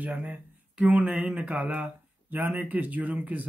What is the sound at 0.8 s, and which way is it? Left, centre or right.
Speech, right.